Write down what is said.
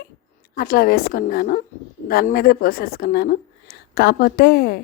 అట్లా వేసుకున్నాను, దాని మీదే పోసేసుకున్నాను. కాకపోతే.